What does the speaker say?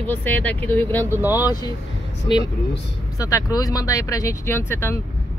Você é daqui do Rio Grande do Norte, Santa Cruz. Santa Cruz, manda aí pra gente de onde você tá.